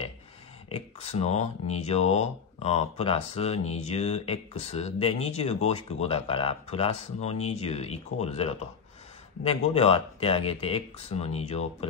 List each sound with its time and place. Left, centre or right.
0.7 s speech: centre